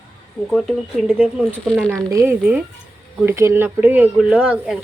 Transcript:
ఇంకోటి పిండి దీపం ఉంచుకున్నానండి. ఇది గుడికి వెళ్ళినప్పుడు గుళ్ళో.